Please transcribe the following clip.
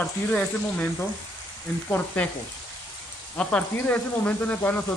Partir de ese momento en cortejos. A partir de ese momento en el cual nosotros